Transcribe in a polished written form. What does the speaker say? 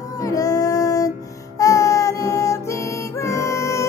Garden, an empty grave.